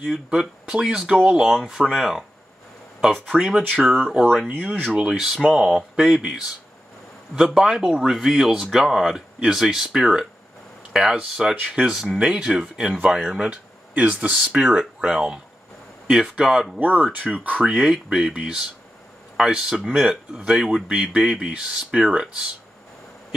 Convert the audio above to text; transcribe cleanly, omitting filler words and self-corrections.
But please go along for now. Of premature or unusually small babies. The Bible reveals God is a spirit. As such, his native environment is the spirit realm. If God were to create babies, I submit they would be baby spirits.